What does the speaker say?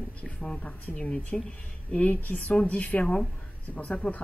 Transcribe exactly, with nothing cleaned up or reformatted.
qui font partie du métier et qui sont différents. C'est pour ça qu'on